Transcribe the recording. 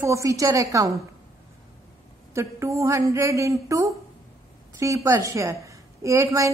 Forfeiture account, तो 200 into 3 per share, 8 -